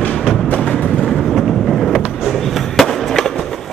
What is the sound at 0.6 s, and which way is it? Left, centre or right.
Train, left.